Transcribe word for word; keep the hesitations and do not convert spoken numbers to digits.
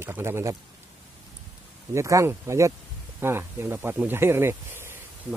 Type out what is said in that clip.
Mantap, mantap, mantap. Lanjut Kang, lanjut. Nah, yang dapat mujair nih.